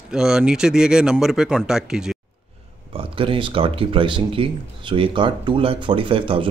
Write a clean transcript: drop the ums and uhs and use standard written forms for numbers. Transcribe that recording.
नीचे दिए गए नंबर पे कांटेक्ट कीजिए। बात करें इस कार्ड की प्राइसिंग की, सो ये कार्ड 2,45,000।